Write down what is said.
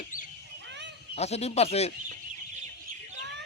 হাঁসে ডিম পারছে।